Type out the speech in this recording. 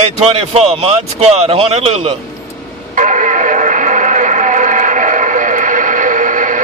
824, Mod Squad, Honolulu.